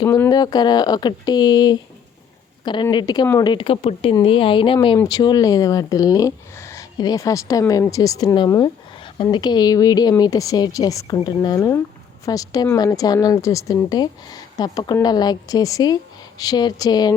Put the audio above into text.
ముందు ఒకటి రెండింటికి మూడింటికి పుట్టింది, అయినా మేము చూడలేదు వాటిల్ని. ఇదే ఫస్ట్ టైం మేము చూస్తున్నాము. అందుకే ఈ వీడియో మీతో షేర్ చేసుకుంటున్నాను. ఫస్ట్ టైం మన ఛానల్ చూస్తుంటే తప్పకుండా లైక్ చేసి షేర్ చేయండి.